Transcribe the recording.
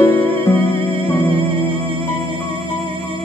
(no speech)